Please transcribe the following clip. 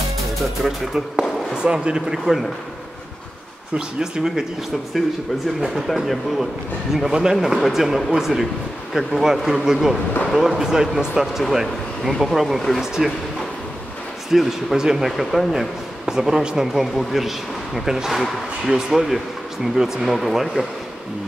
Это, короче, это на самом деле прикольно. Слушайте, если вы хотите, чтобы следующее подземное катание было не на банальном подземном озере, как бывает круглый год, то обязательно ставьте лайк. Мы попробуем провести следующее подземное катание в заброшенном бомбоубежище. Но, конечно же, это при условии, что наберется много лайков и